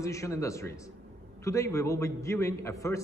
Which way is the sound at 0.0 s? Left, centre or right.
Centre.